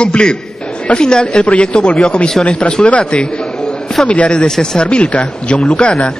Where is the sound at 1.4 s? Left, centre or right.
Left.